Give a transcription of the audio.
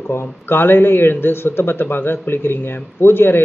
இருக்கும். காலையில எழுந்து சுத்தபத்தமாக குளிக்கிறீங்க. பூஜை அறை.